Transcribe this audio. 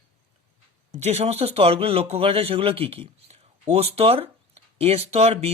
যে সমস্ত স্তরগুলো লক্ষ্য করা যায় সেগুলো কি কি? ও স্তর, এ স্তর, বি।